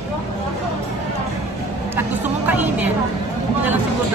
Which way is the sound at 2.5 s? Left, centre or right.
Centre.